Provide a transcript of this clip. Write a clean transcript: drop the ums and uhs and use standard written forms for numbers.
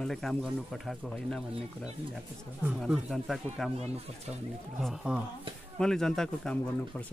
काम गर्नु पठाएको होइन भन्ने कुरा पनि आएको छ। उहाँले जनताको काम गर्नुपर्छ भन्ने कुरा छ। उहाँले जनताको काम गर्नुपर्छ।